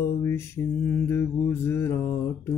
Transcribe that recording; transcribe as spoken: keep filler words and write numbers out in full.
Sindh Gujarat.